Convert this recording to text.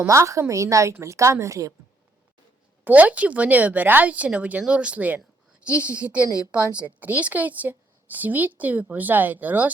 Комахами і навіть мальками риб. Потім вони вибираються на водяну рослину. Їхній хітиновий панцир тріскається, звідти виповзають дорослі.